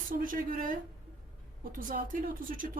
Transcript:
Sonuca göre 36 ile 33'ü.